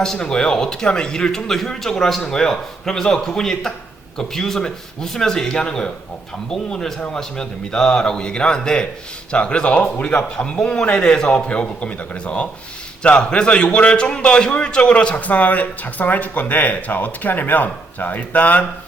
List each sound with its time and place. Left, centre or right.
0.0 s a man's voice: centre; by 18.6 s left